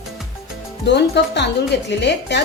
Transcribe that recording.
2 cup तांदूळ घेतलेले, त्यात.